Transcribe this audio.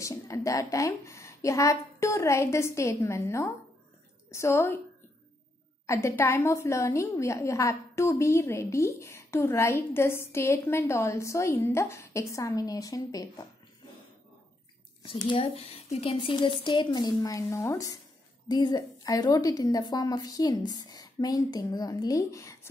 At that time you have to write the statement, no? So at the time of learning, you have to be ready to write the statement also in the examination paper. So here you can see the statement in my notes. These I wrote it in the form of hints, main things only.